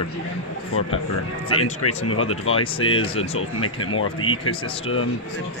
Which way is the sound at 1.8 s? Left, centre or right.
Left.